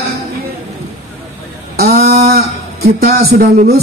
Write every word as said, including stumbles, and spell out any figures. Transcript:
Uh, kita sudah lulus.